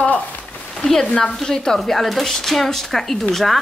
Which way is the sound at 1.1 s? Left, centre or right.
Left.